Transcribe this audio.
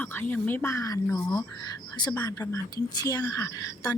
เขายังไม่บานเนาะเขาจะบานประมาณเที่ยงๆอะค่ะตอน